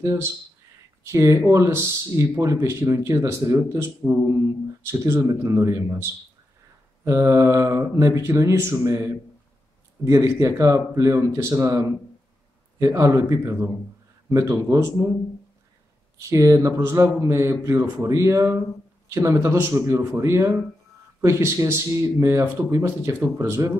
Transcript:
Και όλες οι υπόλοιπες κοινωνικές δραστηριότητες που σχετίζονται με την ενορία μας. Να επικοινωνήσουμε διαδικτυακά πλέον και σε ένα άλλο επίπεδο με τον κόσμο και να προσλάβουμε πληροφορία και να μεταδώσουμε πληροφορία που έχει σχέση με αυτό που είμαστε και αυτό που πρεσβεύουμε.